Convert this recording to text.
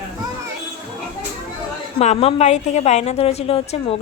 মাম্মাম বাড়ি থেকে বায়না ধরেছিল হচ্ছে।